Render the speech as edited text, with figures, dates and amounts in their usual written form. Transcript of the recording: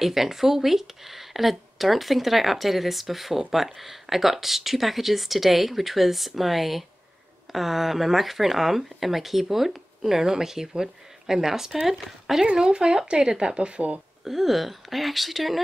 Eventful week, and I don't think that I updated this before, but I got two packages today, which was my microphone arm and my keyboard. No, not my keyboard, my mouse pad. I don't know if I updated that before. Ugh, I actually don't know.